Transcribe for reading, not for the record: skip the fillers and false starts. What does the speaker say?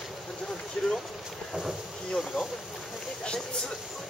3時半昼の金曜日のきつ。